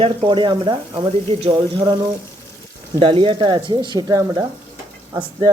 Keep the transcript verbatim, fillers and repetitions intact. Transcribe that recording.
পরে আমরা আমাদের যে জল ঝরানো ডালিয়াটা আছে সেটা আমরা আস্তে।